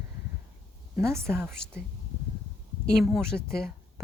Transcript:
Назавжди. І можете.